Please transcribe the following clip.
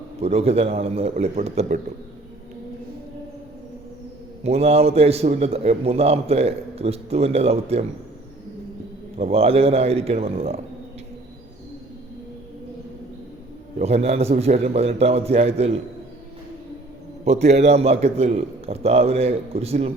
പുരോഹിതനാണെന്ന് വെളിപ്പെടുത്തപ്പെട്ടു. മൂന്നാമത്തെ ക്രിസ്തുവിന്റെ ദൗത്യം പ്രവാചകനായിരിക്കണമെന്നതാണ്. യോഹന്നാന്റെ സുവിശേഷം 18-ാം അധ്യായത്തിൽ 37-ാം വാക്യത്തിൽ കർത്താവിനെ കുരിശിൽ